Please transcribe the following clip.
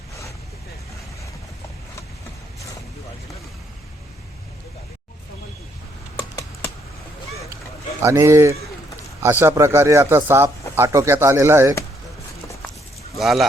आणि अशा प्रकारे आता साप आटोक्यात आलेला आहे. झाला.